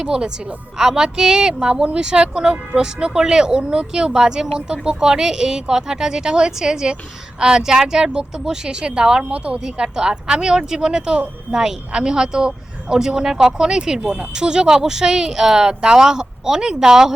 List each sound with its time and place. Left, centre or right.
0.0 s a woman's voice: centre
9.6 s a woman's voice: centre